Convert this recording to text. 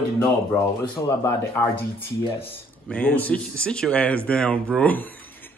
You know, bro. It's all about the RGTS. Man, sit your ass down, bro.